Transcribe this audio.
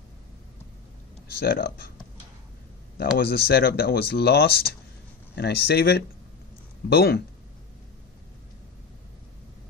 Setup. That was the setup that was lost, and I save it. Boom.